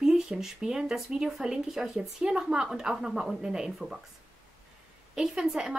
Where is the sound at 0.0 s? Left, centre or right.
Centre.